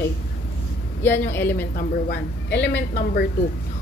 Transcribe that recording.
Yan yung element number 1. Element number 2.